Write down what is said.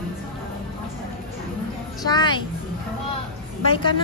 Chay. Bye ka na.